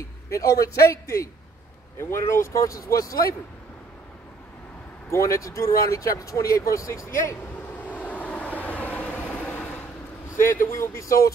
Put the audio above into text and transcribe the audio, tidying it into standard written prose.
And overtake thee. And one of those curses was slavery. Going into Deuteronomy chapter 28, verse 68. Said that we will be sold.